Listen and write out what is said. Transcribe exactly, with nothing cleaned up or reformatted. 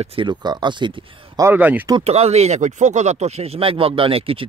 Ciluka, azt hinti. Hallod, is tudtok, az lényeg, hogy fokozatosan és megvagdalni egy kicsit.